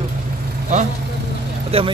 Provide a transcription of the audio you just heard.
Ha? Ate, may